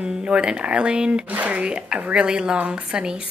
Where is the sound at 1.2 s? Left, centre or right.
Right; by 2.5 s centre.